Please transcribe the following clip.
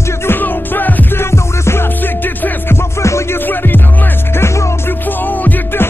You little bastard. You know this rap shit gets tense. My family is ready to lynch and rob you for all your death.